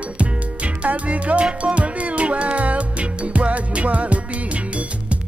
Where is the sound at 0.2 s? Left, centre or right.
Right.